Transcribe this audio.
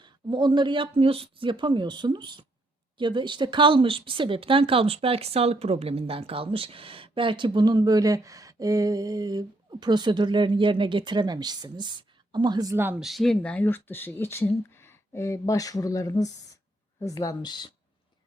Ama onları yapmıyorsunuz, yapamıyorsunuz. Ya da işte kalmış, bir sebepten kalmış, belki sağlık probleminden kalmış. Belki bunun böyle prosedürlerini yerine getirememişsiniz. Ama hızlanmış, yeniden yurt dışı için başvurularınız hızlanmış.